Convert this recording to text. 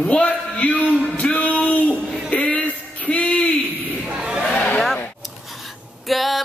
What you do is key. Yep. Good